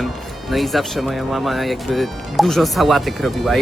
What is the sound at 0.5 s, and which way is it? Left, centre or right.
Speech, centre.